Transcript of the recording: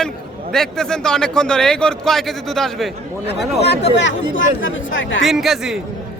দেখতেছেন তো অনেকক্ষণ ধরে, এই গরু কয় কেজি দুধ আসবে? 3 কেজি।